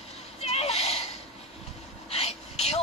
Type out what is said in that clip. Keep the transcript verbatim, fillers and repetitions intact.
I killed.